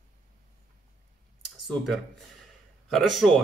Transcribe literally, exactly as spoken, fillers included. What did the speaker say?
Супер. Хорошо.